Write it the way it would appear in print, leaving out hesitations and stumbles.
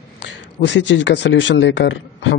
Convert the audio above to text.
उसी चीज़ का सोल्यूशन लेकर हम।